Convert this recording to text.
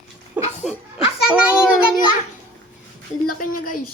Asa na yung daga? Ang laki niya, guys.